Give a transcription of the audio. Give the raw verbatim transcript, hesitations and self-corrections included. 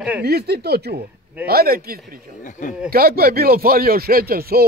Nisi ti to čuo? Ajde nek ispričam. Kako je bilo falio šećer, so,